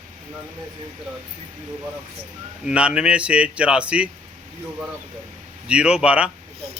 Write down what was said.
99684 01295۔ 99684 01295۔ 012۔